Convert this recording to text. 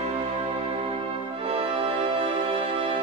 (no speech)